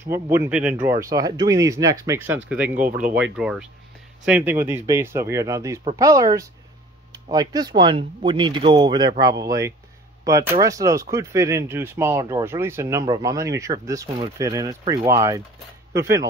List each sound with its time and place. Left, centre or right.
0.0 s speech: centre